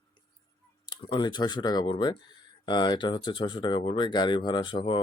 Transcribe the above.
Only 600 টাকা পড়বে। এটা হচ্ছে 600 টাকা পড়বে গাড়ি ভাড়া সহ।